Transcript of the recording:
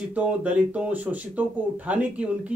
दलितों, शोषितों को उठाने की उनकी।